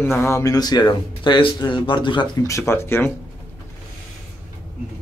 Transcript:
Na -1. To jest bardzo rzadkim przypadkiem.